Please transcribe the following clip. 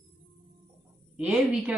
A we क्या?